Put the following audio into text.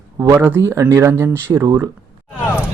ವರದಿ ನಿರಂಜನ್ ಶಿರೂರ್.